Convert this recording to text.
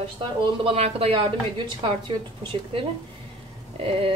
Arkadaşlar oğlum da bana arkada yardım ediyor. Çıkartıyor poşetleri.